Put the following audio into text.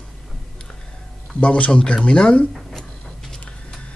Vamos a un terminal.